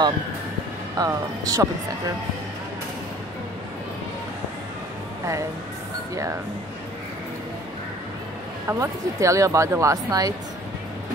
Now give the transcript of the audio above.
Shopping center. And yeah, I wanted to tell you about the last night.